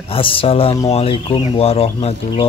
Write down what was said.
Assalamualaikum warahmatullahi.